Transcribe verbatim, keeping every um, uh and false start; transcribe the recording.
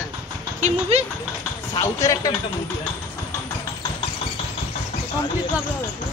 কি মুভি? সাউথের একটা মুভি আছে। কমপ্লিট কবে হবে?